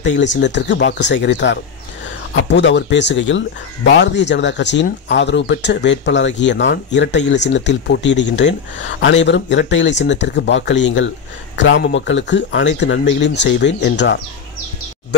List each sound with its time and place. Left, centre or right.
0.0 s speech: left